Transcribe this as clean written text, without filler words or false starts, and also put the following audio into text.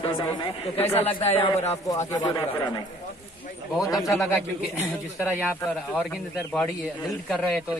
तो कैसा लगता है यहाँ पर आपको आके वारपुरा में? बहुत अच्छा लगा, क्योंकि जिस तरह यहाँ पर organiser body lead कर रहे हैं तो।